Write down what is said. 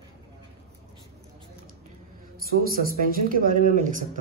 सो suspension के बारे में मैं लिख सकता।